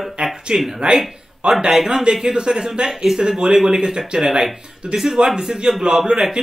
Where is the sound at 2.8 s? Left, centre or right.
Centre.